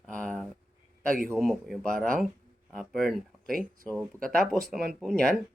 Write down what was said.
tagihumok, yung parang fern. Okay? So, pagkatapos naman po niyan,